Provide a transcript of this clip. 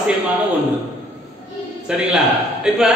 அவசியமான ஒன்று. சரிங்களா? இப்ப